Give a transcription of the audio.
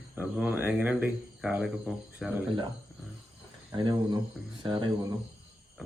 അപ്പോൾ എങ്ങനെയുണ്ട് കാലൊക്കെ ഇപ്പോൾ? ഉഷാറല്ലേ? അല്ല, അങ്ങനെ പോകുന്നു, ഉഷാറായി പോകുന്നു.